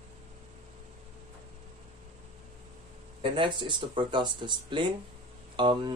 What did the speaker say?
And next is to percuss the spleen.